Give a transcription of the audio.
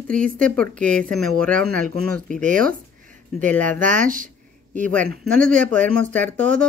Triste porque se me borraron algunos videos de la Dash. Y bueno, no les voy a poder mostrar todo.